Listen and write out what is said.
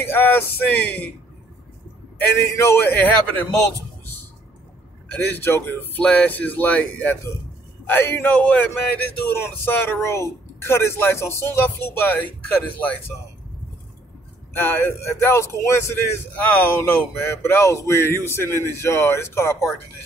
I seen, and you know what? It happened in multiples. And this joker flashes light at the, hey, you know what, man? This dude on the side of the road cut his lights on. As soon as I flew by, he cut his lights on. Now, if that was coincidence, I don't know, man. But that was weird. He was sitting in his yard, his car parked in his